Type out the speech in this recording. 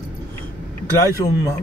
Gleich um